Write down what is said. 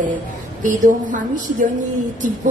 Vedo amici di ogni tipo.